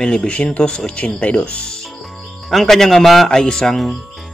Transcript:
1982. Ang kanyang ama ay isang